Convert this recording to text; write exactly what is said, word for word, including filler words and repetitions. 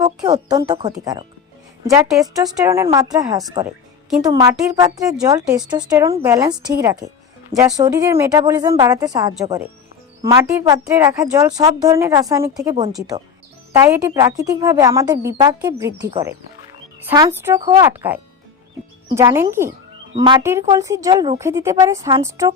পক্ষে অত্যন্ত ক্ষতিকারক, যা টেস্টোস্টেরনের মাত্রা হ্রাস করে। কিন্তু মাটির পাত্রের জল টেস্টোস্টেরন ব্যালেন্স ঠিক রাখে, যা শরীরের মেটাবলিজম বাড়াতে সাহায্য করে। মাটির পাত্রে রাখা জল সব ধরনের রাসায়নিক থেকে বঞ্চিত, তাই এটি প্রাকৃতিকভাবে আমাদের বিপাককে বৃদ্ধি করে, সানস্ট্রোক হওয়া আটকায়। জানেন কি, মাটির কলসির জল রুখে দিতে পারে সানস্ট্রোক।